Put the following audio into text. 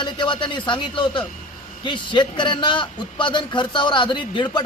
आले तेव्हा त्यांनी सांगितलं होतं की शेतकऱ्यांना उत्पादन खर्चावर आधारित दीडपट.